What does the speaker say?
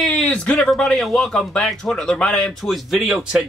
Is good, everybody, and welcome back to another My Damn Toys video.